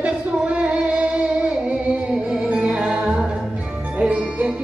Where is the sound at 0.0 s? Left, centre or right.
Centre.